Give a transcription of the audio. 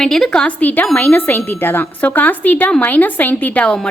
வேண்டியது cos theta minus sine theta தான். So cos theta minus sine தீட்டாவை.